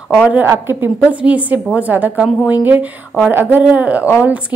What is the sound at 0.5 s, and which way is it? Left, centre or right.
Speech, right.